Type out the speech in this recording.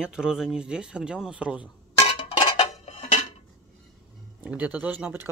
Нет, роза не здесь. А где у нас роза? Где-то должна быть.